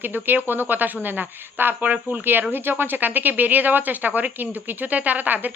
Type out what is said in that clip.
কিন্তু কেউ কোনো কথা শুনে না। তারপরে ফুলকি আর রোহিত যখন সেখান থেকে বেরিয়ে যাওয়ার চেষ্টা করে, কিন্তু কিছুতে তারা তাদের।